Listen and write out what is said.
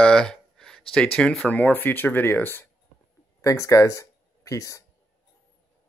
stay tuned for more future videos. Thanks, guys. Peace.